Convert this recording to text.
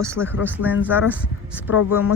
Рослин. Зараз спробуємо.